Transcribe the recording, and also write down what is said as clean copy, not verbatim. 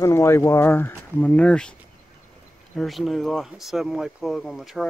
7-way wire. I mean, there's a new 7-way plug on the trailer.